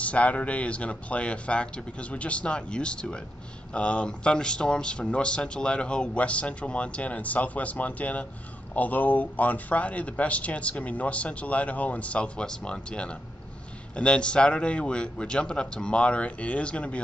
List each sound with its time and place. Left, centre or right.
0.0 s speech: centre